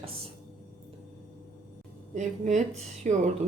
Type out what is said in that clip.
Evet, yoğurdum.